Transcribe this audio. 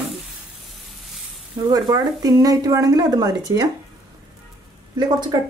നിങ്ങൾക്ക് ഒരുപാട് തിന്നായിട്ട് വേണമെങ്കിൽ അത് മാതിരി ചെയ്യാം, ഇല്ലെങ്കിൽ കുറച്ച്.